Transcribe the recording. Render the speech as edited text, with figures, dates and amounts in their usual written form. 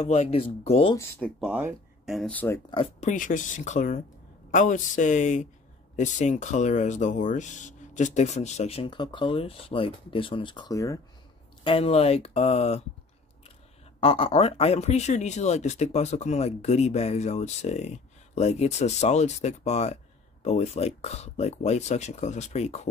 Like this gold Stikbot, and it's like, I'm pretty sure it's the same color. I would say the same color as the horse, just different suction cup colors. Like this one is clear, and like I'm pretty sure these are like the Stikbots that come in like goodie bags, I would say. Like it's a solid Stikbot, but with like white suction cups. That's pretty cool.